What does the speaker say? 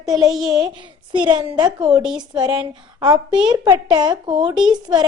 உலகத்திலேயே சிறந்த கோடீஸ்வரன். அப்பேற்பட்ட கோடீஸ்வரன்.